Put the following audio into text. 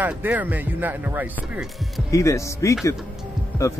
Not there, man, you're not in the right spirit. He that speaketh of